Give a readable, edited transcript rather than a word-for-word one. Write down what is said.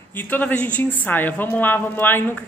E toda vez a gente ensaia, vamos lá, vamos lá, e nunca.